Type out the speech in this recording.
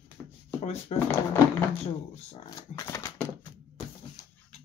Holy Spirit, Holy Angels. All right.